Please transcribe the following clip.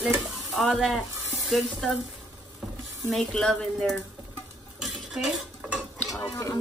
Let all that good stuff make love in there. Okay? Okay.